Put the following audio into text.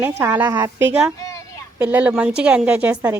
చాలా హ్యాపీగా పిల్లలు మంచిగా ఎంజాయ్ చేస్తారు.